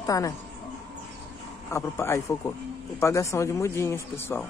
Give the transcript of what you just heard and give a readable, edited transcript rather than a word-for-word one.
Tá, né? Aí focou. Propagação de mudinhas, pessoal.